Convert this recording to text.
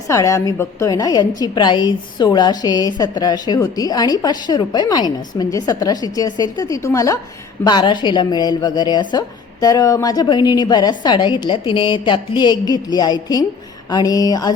साड्या आम्ही बघतोय ना, यांची प्राईज 1600 1700 होती आणि 500 रुपये मायनस, म्हणजे 1700ची असेल तर ती तुम्हाला 1200ला मिळेल वगैरे असं. तर माझ्या बहिणीने बऱ्याच साड्या घेतल्या, तिने त्यातली एक घेतली I think. आणि.